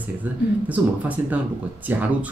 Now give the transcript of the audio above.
是，但是我们发现到如果加入。